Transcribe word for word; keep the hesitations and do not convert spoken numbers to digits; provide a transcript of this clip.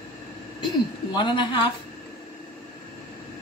One and a half.